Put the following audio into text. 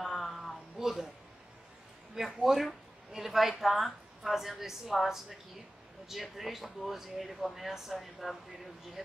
Buda. Mercúrio, ele vai estar fazendo esse laço daqui. No dia 3/12 ele começa a entrar no período de